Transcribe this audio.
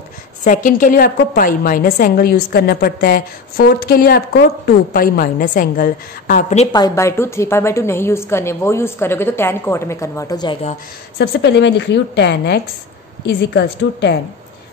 Second के लिए आपको pi minus angle use करना पड़ता है। फोर्थ के लिए आपको 2 pi minus angle. आपने pi by 2, 3 pi by 2 नहीं यूज करने, वो यूज करोगे तो टेन कॉट में कन्वर्ट हो जाएगा। सबसे पहले मैं लिख रही हूँ tan x is equals to tan।